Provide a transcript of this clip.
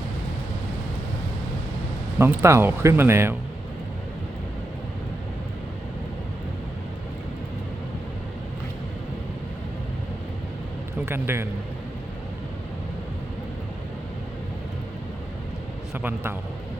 น้องเต่าขึ้นมาแล้ว ทำการเดิน สปอนเต่า